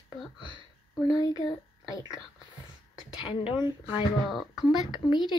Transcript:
But when I get like 10 done, I will come back and read it.